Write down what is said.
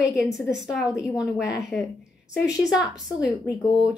Wig into the style that you want to wear her. So she's absolutely gorgeous.